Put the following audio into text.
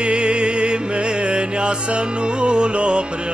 Nimenea să nu-l oprească.